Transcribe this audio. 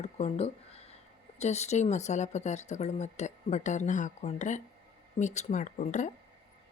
ಮಾಡಿಕೊಂಡು ಜಸ್ಟ್ ಈ ಮಸಾಲೆ ಪದಾರ್ಥಗಳು ಮತ್ತು ಬಟರ್ನ ಹಾಕ್ಕೊಂಡ್ರೆ, ಮಿಕ್ಸ್ ಮಾಡಿಕೊಂಡ್ರೆ.